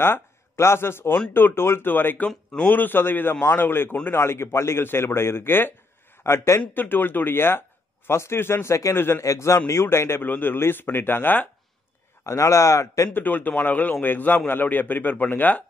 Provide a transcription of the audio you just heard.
Classes 1 to 12 வரைக்கும் 100% மாணவர்களை கொண்டு நாளைக்கு பள்ளிகள் செயல்பட இருக்கு. 10th 12th first division, second division exam new time table வந்து ரிலீஸ் பண்ணிட்டாங்க. அதனால் 10th 12th மாணவர்கள் உங்கள் எக்ஸாமுக்கு நல்லபடியாக ப்ரிப்பேர் பண்ணுங்கள்.